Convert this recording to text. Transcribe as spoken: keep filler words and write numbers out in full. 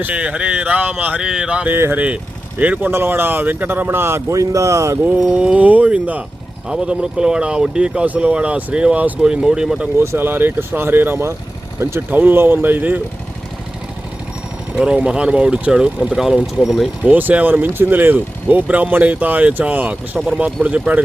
హరే రామ హరే రామ హరే హరే. ఏడుకొండలవాడ వెంకటరమణ గోవింద గోవింద. ఆపద మృక్కులవాడ వడ్డీ కాసులవాడ శ్రీనివాస్ గోవింద. గౌడీయమఠం గోశాల. హరే కృష్ణ హరే రామ. మంచి టౌన్లో ఉంది ఇది. ఎవరో మహానుభావుడు ఇచ్చాడు, కొంతకాలం ఉంచుకోమని. గోసేవను మించింది లేదు. గోబ్రాహ్మణహితాయ చ కృష్ణ పరమాత్ముడు చెప్పాడు.